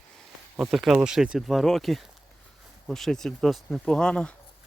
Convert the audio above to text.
Отака лошиці 2 роки. Лошиці досить непогана.